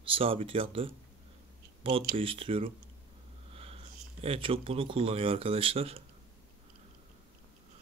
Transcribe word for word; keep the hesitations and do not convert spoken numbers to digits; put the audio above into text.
Sabit yandı. Mod değiştiriyorum. En çok bunu kullanıyor arkadaşlar.